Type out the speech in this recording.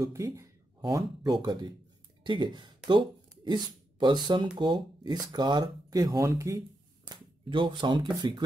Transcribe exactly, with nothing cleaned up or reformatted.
जो कि horn blow कर रही, ठीक है। तो इस पर्सन को इस कार के हॉर्न की जो साउंड की फ्रीक्वेंसी।